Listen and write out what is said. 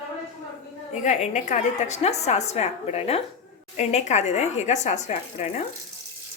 ಈಗ ಎಣ್ಣೆ ಕಾದಿದ ತಕ್ಷಣ ಸಾಸಿವೆ ಹಾಕ್ಬಿಡೋಣ. ಎಣ್ಣೆ ಕಾದಿದೆ, ಈಗ ಸಾಸಿವೆ ಹಾಕ್ಬಿಡೋಣ.